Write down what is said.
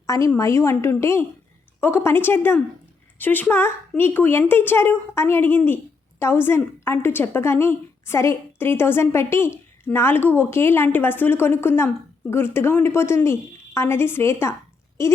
అని మయు అంటుంటే, ఒక పని చేద్దాం సుష్మా, నీకు ఎంత ఇచ్చారు అని అడిగింది. 1000 అంటూ చెప్పగానే, సరే 3000 పెట్టి 4 ఒకేలాంటి వస్తువులు కొనుక్కుందాం, గుర్తుగా ఉండిపోతుంది అన్నది శ్వేత. ఇది.